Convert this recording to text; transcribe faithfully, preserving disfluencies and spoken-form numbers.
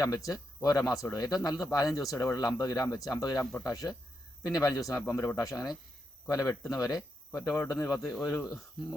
Gram വെച്ച് ഓരോ മാസം ഇടുക. ഏറ്റവും നല്ലത് പതിനഞ്ച് ദിവസം ഇടവേള അമ്പത് ഗ്രാം വെച്ച് അമ്പത് ഗ്രാം പൊട്ടാഷ്, പിന്നെ പതിനഞ്ച് ദിവസം അമ്പത് പൊട്ടാഷ്, അങ്ങനെ കൊല വെട്ടുന്നവരെ കൊല വെട്ടുന്ന പത്ത് ഒരു.